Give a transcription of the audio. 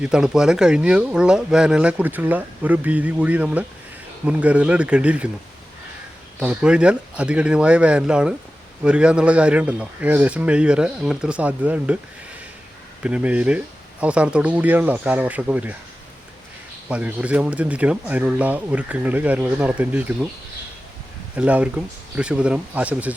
ഈ തണുപ്പ് കാലം കഴിഞ്ഞ് ഉള്ള വേനലിനെ കുറിച്ചുള്ള ഒരു ഭീതി കൂടി നമ്മൾ മുൻകരുതൽ എടുക്കേണ്ടിയിരിക്കുന്നു. തണുപ്പ് കഴിഞ്ഞാൽ അതികഠിനമായ വേനലാണ് വരിക എന്നുള്ള കാര്യമുണ്ടല്ലോ. ഏകദേശം മെയ് വരെ അങ്ങനത്തെ ഒരു സാധ്യത ഉണ്ട്. പിന്നെ മെയ്യിൽ അവസാനത്തോടു കൂടിയാണല്ലോ കാലവർഷമൊക്കെ വരിക. അപ്പോൾ അതിനെക്കുറിച്ച് നമ്മൾ ചിന്തിക്കണം. അതിനുള്ള ഒരുക്കങ്ങൾ കാര്യങ്ങളൊക്കെ നടത്തേണ്ടിയിരിക്കുന്നു. എല്ലാവർക്കും ഒരു ശുഭദിനം ആശംസിച്ചു.